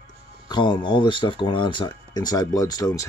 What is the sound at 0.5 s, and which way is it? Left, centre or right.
Speech, left.